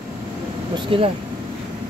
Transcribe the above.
Muskila.